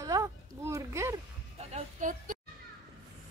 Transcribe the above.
Burger.